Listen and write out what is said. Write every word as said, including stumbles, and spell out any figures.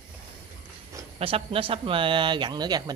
Nó sắp nó sắp gặn nữa kìa. Mình.